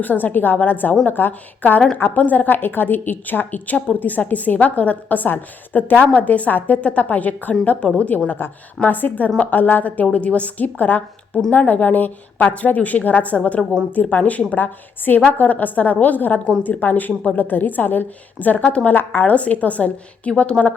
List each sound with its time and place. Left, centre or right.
0.0 s a woman's voice: left
8.4 s a woman's voice: left
18.9 s a woman's voice: left